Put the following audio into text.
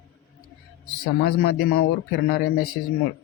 समाजमाध्यमावर फिरणाऱ्या मेसेजमुळे.